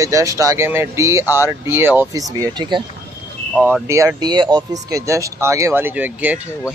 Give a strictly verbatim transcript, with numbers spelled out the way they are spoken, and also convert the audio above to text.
Just आगे में D R D A office भी है, ठीक है। और D R D A office के जस्ट आगे वाली जो एक गेट है वही।